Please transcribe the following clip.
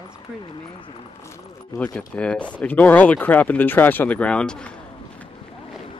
That's pretty amazing. Look at this. Ignore all the crap and the trash on the ground.